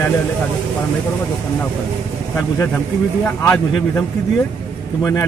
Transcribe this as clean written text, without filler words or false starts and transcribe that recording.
न्यायालय का आदेश का पालन नहीं करूँगा, जो करना वो करना। कल मुझे धमकी भी दिया, आज मुझे भी धमकी दिए कि मैं।